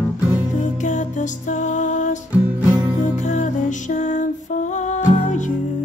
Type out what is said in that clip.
Look at the stars, look how they shine for you.